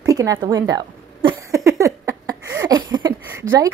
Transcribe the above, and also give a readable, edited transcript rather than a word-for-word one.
Peeking out the window. And Jay.